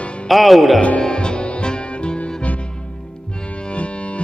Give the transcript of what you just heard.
Aura.